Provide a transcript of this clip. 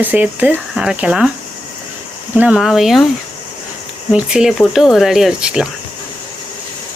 சேர்த்து அரைக்கலாம். இந்த மாவையும் மிக்சியிலே போட்டு ஒரு அடி அடிச்சுக்கலாம்.